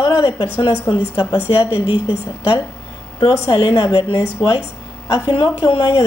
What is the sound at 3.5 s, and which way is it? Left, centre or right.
A woman's voice, left.